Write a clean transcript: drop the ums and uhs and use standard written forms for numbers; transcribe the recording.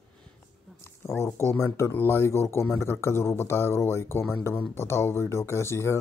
और comment, like और comment करके ज़रूर बताया करो भाई, कमेंट में बताओ वीडियो कैसी है।